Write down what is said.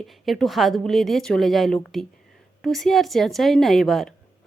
একটু হাত বুলিয়ে দিয়ে চলে যায় লোকটি। টুসি আর চেঁচায় না এবার।